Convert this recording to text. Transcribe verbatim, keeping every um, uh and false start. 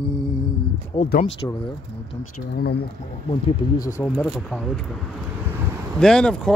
Old dumpster over there. Old dumpster. I don't know when people use this old medical college, but then of course.